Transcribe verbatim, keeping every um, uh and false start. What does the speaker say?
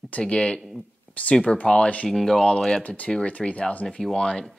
To get super polished, you can go all the way up to two or three thousand if you want.